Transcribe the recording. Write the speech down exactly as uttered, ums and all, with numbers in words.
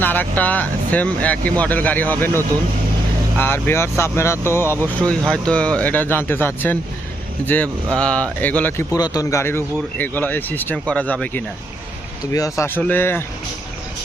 আর একটা সেম একই মডেল গাড়ি হবে নতুন। আর ভিউয়ার্স, আপনারা তো অবশ্যই হয়তো এটা জানতে চাচ্ছেন যে এগুলো কি পুরাতন গাড়ির উপর এগুলো এই সিস্টেম করা যাবে কিনা। তো ভিউয়ার্স, আসলে।